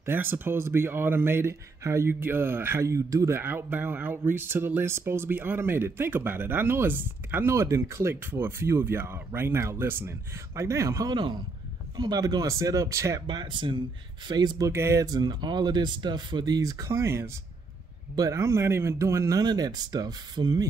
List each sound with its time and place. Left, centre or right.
0.0 s speech: right
3.3 s speech: right
11.1 s speech: right
12.0 s speech: right
13.3 s speech: right
14.7 s speech: right
15.0 s speech: right
18.3 s speech: right
19.4 s speech: right